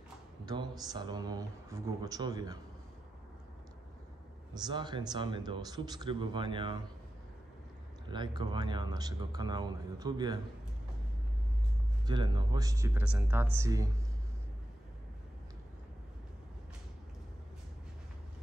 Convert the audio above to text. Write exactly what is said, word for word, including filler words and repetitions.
Do salonu w Głogoczowie. Zachęcamy do subskrybowania, lajkowania naszego kanału na YouTubie. Wiele nowości, prezentacji.